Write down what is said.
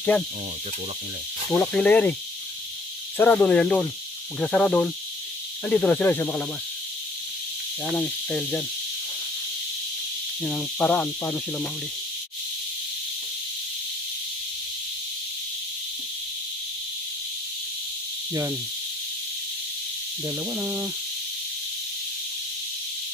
Yan. Oo, tutulak nila eh. Tulak nila yan eh. Sarado na yan doon. Magsasara doon, andito na sila, siya makalabas. Yan ang style dyan. Yan ang paraan paano sila mahuli. Yan. Dalawa na.